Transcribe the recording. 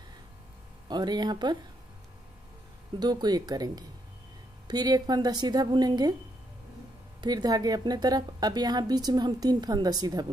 और यहाँ पर 2 को 1 करेंगे, फिर एक फंदा सीधा बुनेंगे, फिर धागे अपने तरफ। अब यहाँ बीच में हम 3 फंदा सीधा बुनेंगे।